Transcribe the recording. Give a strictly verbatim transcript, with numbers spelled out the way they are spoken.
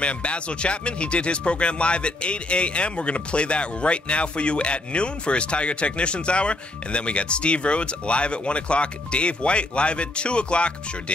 Man Basil Chapman, he did his program live at eight A M We're gonna play that right now for you at noon for his Tiger Technicians Hour. And then we got Steve Rhodes live at one o'clock, Dave White live at two o'clock. I'm sure Dave